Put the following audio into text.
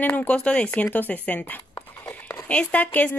Tienen un costo de 160. Esta que es